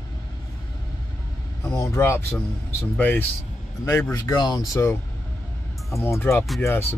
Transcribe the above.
I'm gonna drop some bass. The neighbor's gone, so I'm gonna drop you guys some.